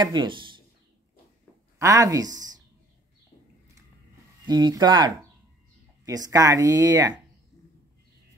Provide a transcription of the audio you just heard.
Aves. E, claro, pescaria.